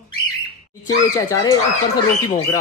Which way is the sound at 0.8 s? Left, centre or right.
Centre.